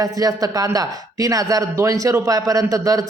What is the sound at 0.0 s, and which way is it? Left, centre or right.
A man's voice, right.